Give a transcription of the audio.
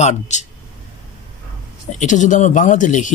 এটা যদি আমরা বাংলাতে লিখি।